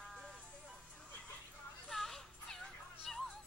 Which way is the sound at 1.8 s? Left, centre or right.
Centre.